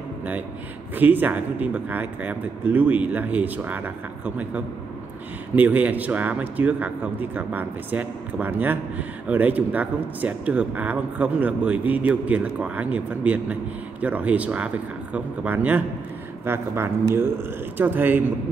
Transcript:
Đấy, khi giải phương trình bậc 2 các em phải lưu ý là hệ số A đã khác không hay không. Nếu hệ số A mà chưa khác không thì các bạn phải xét các bạn nhé. Ở đây chúng ta không xét trường hợp A bằng 0 nữa, bởi vì điều kiện là có hai nghiệm phân biệt này, do đó hệ số A phải khác không các bạn nhé. Và các bạn nhớ cho thầy một.